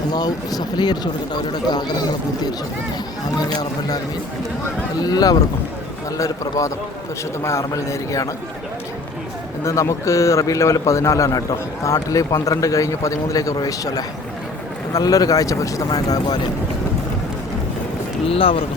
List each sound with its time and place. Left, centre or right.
0.1 s speech: left
3.5 s speech: left
9.6 s a man's voice: left